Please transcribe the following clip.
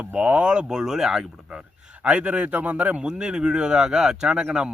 ಭಾಳ ಬೆಳ್ಳುಳ್ಳಿ ಆಗಿಬಿಡ್ತಾವ್ರಿ. ಆಯ್ತು ರೈತ ಬಂದರೆ ಮುಂದಿನ ವಿಡಿಯೋದಾಗ ಅಚಾನಕ್ ನಮ್ಮ.